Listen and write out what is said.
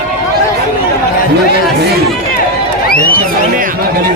फुलोबाई भोईर यांच्या मार्गदर्शनाखाली.